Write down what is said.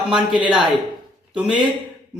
अपमान केलेला आहे. तुम्ही.